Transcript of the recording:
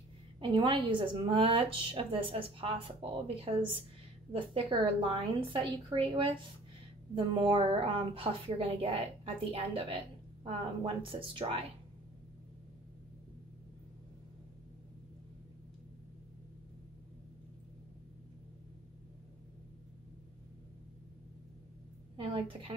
And you want to use as much of this as possible because the thicker lines that you create with, the more puff you're going to get at the end of it once it's dry. I like to kind